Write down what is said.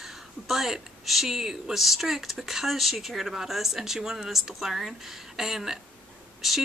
But she was strict because she cared about us and she wanted us to learn, and she